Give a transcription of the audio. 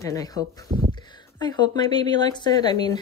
And I hope my baby likes it. I mean,